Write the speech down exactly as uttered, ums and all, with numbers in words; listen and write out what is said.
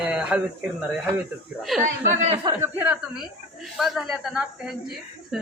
हवेत फिरणार आहे, हवेतच फिरा. नाही, बघण्यासारखं फिरा तुम्ही. बस झाले आता नाटक ह्यांची.